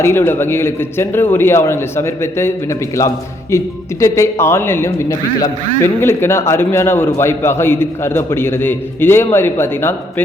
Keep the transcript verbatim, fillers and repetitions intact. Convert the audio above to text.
அருகில் உள்ள வங்கிகளுக்கு சென்று உரிய ஆவணங்களை சமர்ப்பித்து விண்ணப்பிக்கலாம். இத்திட்டத்தை ஆன்லைனிலும் விண்ணப்பிக்கலாம். பெண்களுக்கென அருமையான ஒரு வாய்ப்பாக இது கருதப்படுகிறது. இதே மாதிரி பார்த்தீங்கன்னா.